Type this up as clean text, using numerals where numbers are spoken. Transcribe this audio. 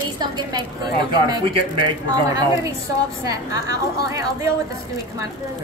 Please don't get Meg. Please don't get Meg. Oh, God, if we get Meg, we're going home. I'm going to be so upset. I'll deal with the Stewie. Come on.